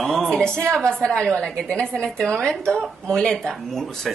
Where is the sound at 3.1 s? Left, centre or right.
Centre.